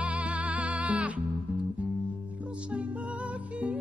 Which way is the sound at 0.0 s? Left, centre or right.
Right.